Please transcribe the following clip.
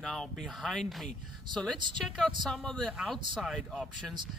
Now behind me. So let's check out some of the outside options.